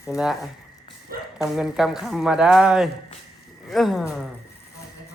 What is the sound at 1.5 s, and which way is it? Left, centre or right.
Speech, centre.